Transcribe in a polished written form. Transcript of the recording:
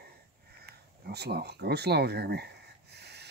Go slow. Go slow, Jeremy.